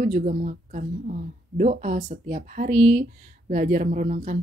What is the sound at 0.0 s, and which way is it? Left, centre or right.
Speech, right.